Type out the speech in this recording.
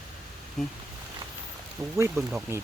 โอ้ย เบิ่งดอกนี้